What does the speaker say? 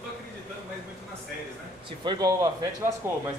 Tô acreditando mais muito nas séries, né? Se for igual ao Boba Fett, lascou, mas